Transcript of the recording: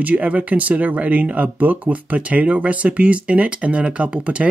Would you ever consider writing a book with potato recipes in it and then a couple potatoes?